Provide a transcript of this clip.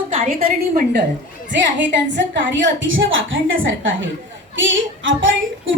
कार्यकारिणी मंडळ जे आहे त्यांचं कार्य अतिशय वाखाणण्यासारखं आहे की आपण.